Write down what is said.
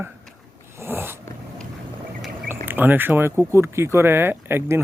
অনেক সময় কুকুর কি করে, একদিন।